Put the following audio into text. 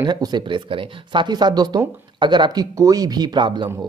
है उसे प्रेस करें। साथ ही साथ दोस्तों, अगर आपकी कोई भी प्रॉब्लम हो।